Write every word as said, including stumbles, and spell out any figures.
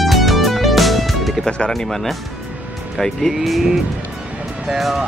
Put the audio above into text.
Jadi kita sekarang di mana? Kaiki? Di Hotel.